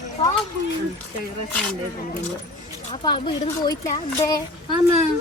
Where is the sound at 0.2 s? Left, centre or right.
Centre.